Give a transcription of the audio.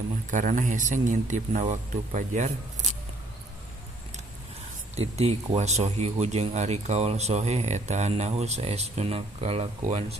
Mah karena hese ngintipna waktu pajar titik. Wasohihu jeung ari kaul sohih eta annahu saestuna kalakuan.